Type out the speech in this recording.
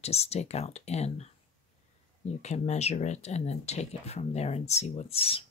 to stick out in. You can measure it and then take it from there and see what's